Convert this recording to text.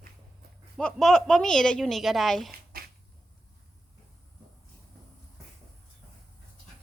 บ่มีเลยอยู่นี่ก็ได้